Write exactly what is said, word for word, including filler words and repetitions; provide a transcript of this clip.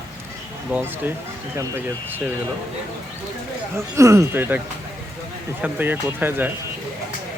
লঞ্চটি এখান থেকে ছেড়ে গেল। তো এটা এখান থেকে কোথায় যায়?